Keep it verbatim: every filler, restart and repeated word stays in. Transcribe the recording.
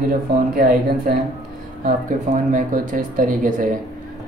जो फ़ोन के आइकन्स हैं आपके फ़ोन में कुछ इस तरीके से।